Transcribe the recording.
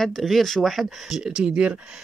غير شي واحد تيدير.